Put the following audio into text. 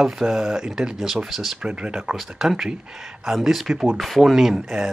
Intelligence officers spread right across the country, and these people would phone in.